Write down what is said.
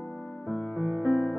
(no speech)